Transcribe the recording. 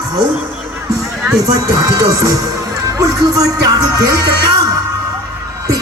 เขา แต่วาจาที่เจ้าใส่ มันคือวาจาที่แข็งกระด้าง เป็น